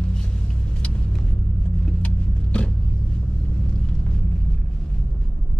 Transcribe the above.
(no speech)